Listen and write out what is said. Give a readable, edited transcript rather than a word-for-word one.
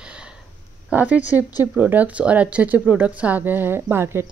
काफ़ी cheap cheap products और अच्छे अच्छे प्रोडक्ट्स आ गए हैं मार्केट।